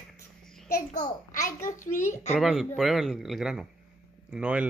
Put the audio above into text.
Let's go. I go three. Prueba el grano. No el.